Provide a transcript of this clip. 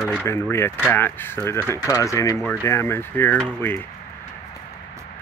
Been reattached so it doesn't cause any more damage here. We